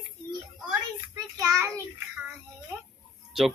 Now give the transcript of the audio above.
और इस पे क्या लिखा है?